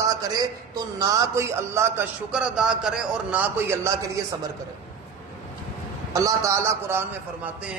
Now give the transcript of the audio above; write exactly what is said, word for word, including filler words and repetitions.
करे तो ना कोई अल्लाह का शुक्र अदा करे और ना कोई अल्लाह के लिए सब्र करे। अल्लाह ताला कुरान में फरमाते हैं।